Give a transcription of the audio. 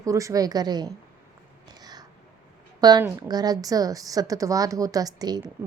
पुरुष वगैरे. पण घरात जर सतत वाद होत असतील.